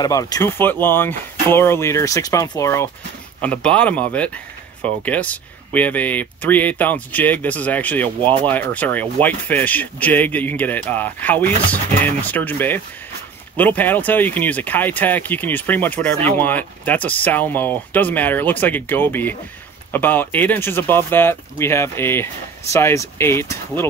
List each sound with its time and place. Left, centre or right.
0.0 s speech: centre